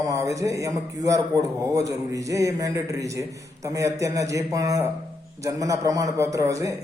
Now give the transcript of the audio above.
આવે છે, એમાં ક્યુઆર કોડ હોવો જરૂરી છે, એ મેન્ડેટરી છે. તમે અત્યારના જે પણ જન્મના પ્રમાણપત્ર હશે.